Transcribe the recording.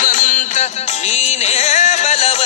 ನೀನೇ ಬಲವಂತ.